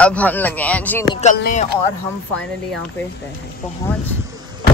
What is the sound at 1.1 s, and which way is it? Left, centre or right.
Speech, left.